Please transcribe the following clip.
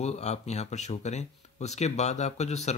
वो आप यहाँ पर शो करें। उसके बाद आपका जो